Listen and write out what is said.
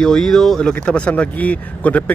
Oído lo que está pasando aquí con respecto.